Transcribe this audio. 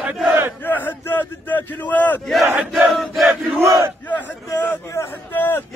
حداد، يا حداد اداك الواد، يا حداد اداك الواد، يا حداد يا حداد.